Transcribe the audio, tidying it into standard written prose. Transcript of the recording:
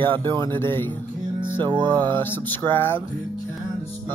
Y'all doing today? So subscribe.